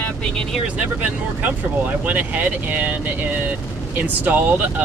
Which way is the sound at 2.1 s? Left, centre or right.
Centre.